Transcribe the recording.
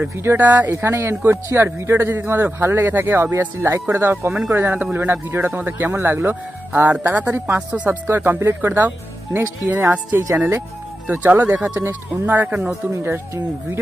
ভিডিওটা এখানেই এন্ড করছি। আর ভিডিওটা যদি তোমাদের ভালো লেগে থাকে অবভিয়াসলি লাইক করে দাও, কমেন্ট করে জানাতে ভুলবে না ভিডিওটা তোমাদের কেমন লাগলো। আর তাড়াতাড়ি 500 সাবস্ক্রাইবার কমপ্লিট করে দাও, নেক্সট কি এনে আসছে এই চ্যানেলে। তো চলো দেখা হচ্ছে নেক্সট অন্য আর একটা নতুন ইন্টারেস্টিং ভিডিও।